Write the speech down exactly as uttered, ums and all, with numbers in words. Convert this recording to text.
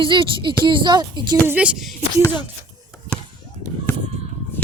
yüz üç, iki yüz dört, iki yüz beş, iki yüz altı.